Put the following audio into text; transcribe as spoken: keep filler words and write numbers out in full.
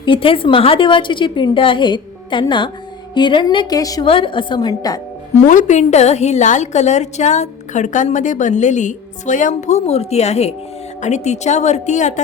इथेच महादेवाची जी पिंड आहेत त्यांना हिरण्यकेश्वर असं म्हणतात. मूळ पिंड ही लाल कलरच्या खडकांमध्ये बनलेली स्वयंभू मूर्ती आहे आणि तिच्यावरती आता.